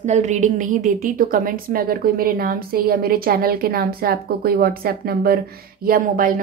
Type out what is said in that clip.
Reading नहीं देती, तो कमेंट्स में अगर कोई मेरे नाम से या मेरे चैनल के नाम से आपको कोई व्हाट्सएप नंबर या मोबाइल।